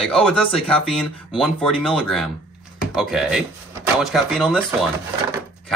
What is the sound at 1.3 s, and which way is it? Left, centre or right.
Speech, centre.